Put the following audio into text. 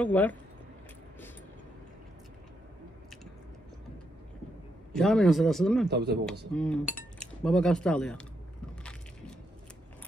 Var. Caminin sırası değil mi? Tabii orası. Baba gazete alıyor.